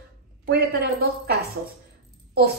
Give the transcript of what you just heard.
Puede tener dos casos. O